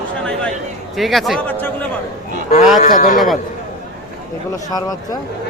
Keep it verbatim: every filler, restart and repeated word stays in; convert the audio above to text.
ঠিক আছে। বাচ্চাগুলো পাবে। আচ্ছা, ধন্যবাদ। এগুলো ষাঁড় বাচ্চা।